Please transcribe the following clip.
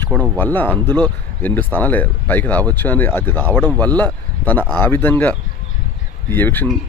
వల్ల అందులో 2 స్థానాలు పైకి రావచ్చు అని అది రావడం వల్ల తన ఆ విధంగా ఈ ఎవిక్షన్.